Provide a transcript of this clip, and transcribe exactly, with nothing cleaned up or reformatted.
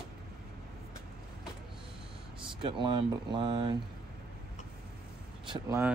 ស្កិតឡើងបិទឡើងឆិតឡើង។